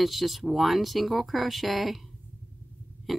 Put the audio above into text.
It's just one single crochet and